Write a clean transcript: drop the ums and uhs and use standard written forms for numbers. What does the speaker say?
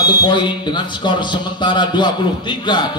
Satu poin dengan skor sementara 23.